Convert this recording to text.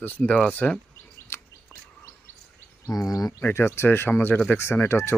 দেওয়া আছে। এটা হচ্ছে সামনে যেটা দেখছেন এটা হচ্ছে।